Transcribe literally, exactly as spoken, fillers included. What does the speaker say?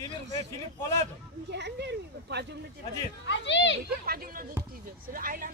Emir, e, Filip qoladi. Один. Подъемda deydi. Sizlar aylan.